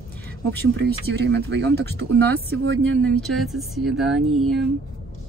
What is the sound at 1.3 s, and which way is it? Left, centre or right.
Speech, right.